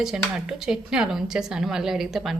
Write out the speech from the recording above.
చిన్నట్టు చట్నీ అలా ఉంచేసాను, మళ్ళీ అడిగితే పని.